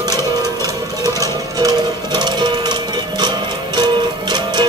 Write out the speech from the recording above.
(no speech)